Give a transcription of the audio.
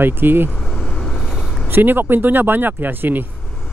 Perbaiki. Sini kok pintunya banyak ya sini.